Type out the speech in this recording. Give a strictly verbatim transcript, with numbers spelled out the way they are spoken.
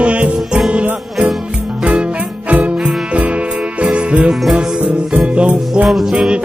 Es pura, estou fazendo tão forte.